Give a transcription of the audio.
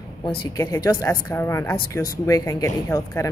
Once you get here, just ask around, ask your school where you can get a health card.